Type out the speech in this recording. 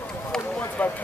41's about.